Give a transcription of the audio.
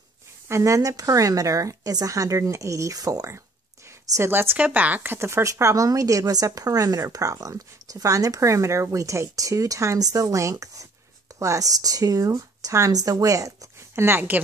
And then the perimeter is 184. So let's go back. The first problem we did was a perimeter problem. To find the perimeter, we take 2 times the length plus 2 times the width, and that gives